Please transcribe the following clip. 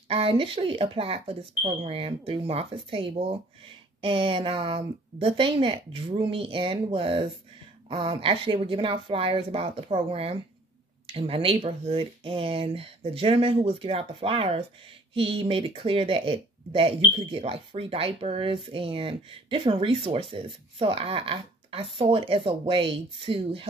I initially applied for this program through Martha's Table, and the thing that drew me in was actually they were giving out flyers about the program in my neighborhood, and the gentleman who was giving out the flyers, he made it clear that you could get like free diapers and different resources. So I saw it as a way to help.